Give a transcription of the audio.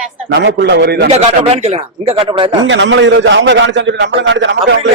நமக்குள்ள ஒரு இது இங்க காட்டப்படாதுன்னு கேளுங்க. இங்க காட்டப்படாது. இங்க நம்மள இதை வச்சு அவங்க காணிச்சான்னு சொல்லி நம்மளும் காணிச்சா நமக்கு.